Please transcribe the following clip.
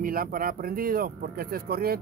Mi lámpara ha prendido porque esta es corriente.